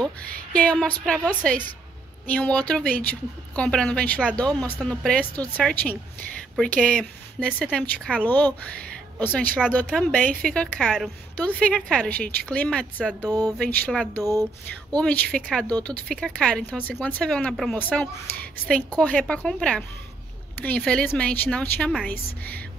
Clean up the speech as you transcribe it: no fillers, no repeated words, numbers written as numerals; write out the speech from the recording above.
E aí eu mostro pra vocês em um outro vídeo, comprando ventilador, mostrando o preço, tudo certinho. Porque nesse tempo de calor, os ventilador também fica caro. Tudo fica caro, gente. Climatizador, ventilador, umidificador, tudo fica caro. Então, assim, quando você vê um na promoção, você tem que correr pra comprar. Infelizmente, não tinha mais.